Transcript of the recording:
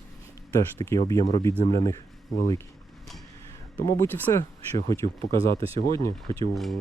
Теж такий об'єм робіт земляних великий. То, мабуть, і все, що я хотів показати сьогодні. Хотів.